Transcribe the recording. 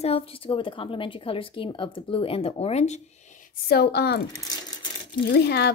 Just to go with the complementary color scheme of the blue and the orange. So you have